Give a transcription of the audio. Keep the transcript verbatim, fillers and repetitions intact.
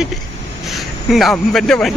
നമ്പന്റെ വണ്ടി.